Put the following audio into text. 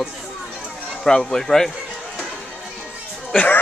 Probably, right?